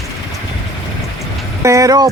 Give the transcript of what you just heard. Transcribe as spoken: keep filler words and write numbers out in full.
നേരെ.